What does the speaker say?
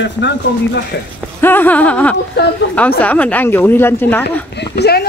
Vandaan kwam die lachen. Ông xã mình ăn dụ đi lên trên đó.